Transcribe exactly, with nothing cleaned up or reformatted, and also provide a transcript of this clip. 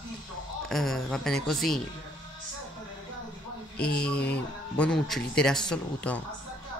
Eh, va bene così. E Bonucci, leader assoluto.